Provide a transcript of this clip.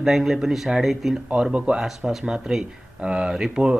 ब्याङ्कले पनि 3.5 अर्बको आसपास मात्रै रिपो।